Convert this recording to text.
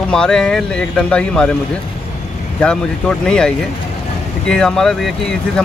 मारे हैं, एक डंडा ही मारे मुझे, ज़्यादा मुझे चोट नहीं आई है, क्योंकि हमारा ये कि इसी से।